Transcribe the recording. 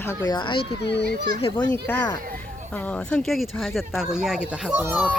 하고요. 아이들이 지금 해보니까 성격이 좋아졌다고 이야기도 하고.